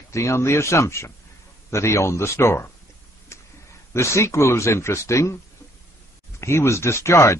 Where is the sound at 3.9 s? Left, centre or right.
Left.